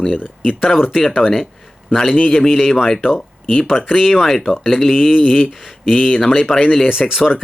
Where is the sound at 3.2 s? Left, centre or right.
Centre.